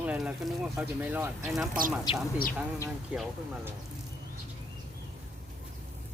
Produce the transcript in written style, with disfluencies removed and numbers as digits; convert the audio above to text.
เลยเราก็นึกว่าเขาจะไม่รอดให้น้ำปลาหมัก3-4 ครั้งมันเขียวขึ้นมาเลย